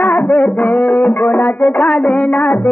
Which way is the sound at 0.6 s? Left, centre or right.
Left.